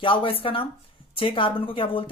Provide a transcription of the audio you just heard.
क्या होगा इसका नाम? 6 कार्बन को क्या बोलते हैं?